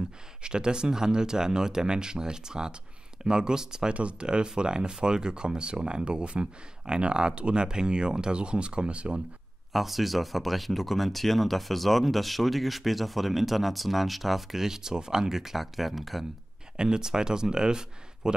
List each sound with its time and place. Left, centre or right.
0.4 s speech: right
9.7 s speech: centre
16.7 s speech: right